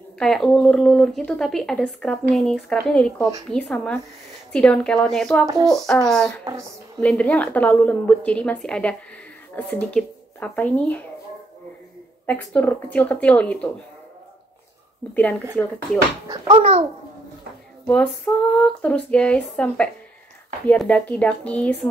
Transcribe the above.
Kayak lulur-lulur gitu, tapi ada scrubnya ini. Scrubnya dari kopi sama si daun kelornya itu aku blendernya nggak terlalu lembut, jadi masih ada sedikit apa ini tekstur kecil-kecil gitu, butiran kecil-kecil. Oh no. Gosok terus guys sampai biar daki-daki.